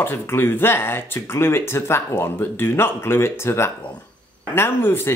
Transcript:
Of glue there to glue it to that one, but do not glue it to that one. Now move this.